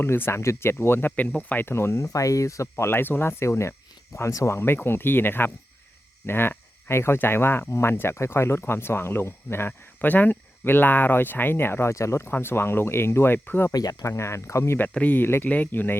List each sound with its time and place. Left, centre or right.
0.0 s speech: left
1.4 s speech: left
1.6 s speech: left
2.8 s speech: left
4.5 s speech: left
11.9 s speech: left
12.3 s speech: left
13.7 s speech: left
14.1 s speech: left
15.0 s speech: left